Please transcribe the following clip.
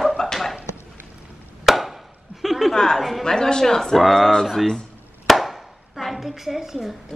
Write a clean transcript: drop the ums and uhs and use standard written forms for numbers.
Opa, vai. Quase. Mais uma chance. Quase. Pai, tem que ser assim, ó.